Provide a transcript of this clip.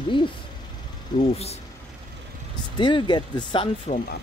These roofs still get the sun from up.